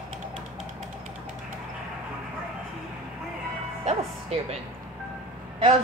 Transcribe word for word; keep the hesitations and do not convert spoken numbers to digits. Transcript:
That was stupid. That was.